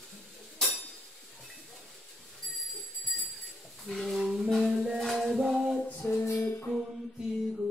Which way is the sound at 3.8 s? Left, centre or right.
Centre.